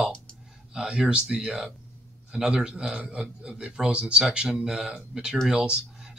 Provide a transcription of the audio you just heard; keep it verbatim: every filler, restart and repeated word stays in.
Uh, here's the uh, another uh, of the frozen section uh, materials.